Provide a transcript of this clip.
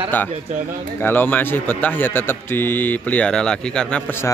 Betah. Kalau masih betah ya tetap dipelihara lagi karena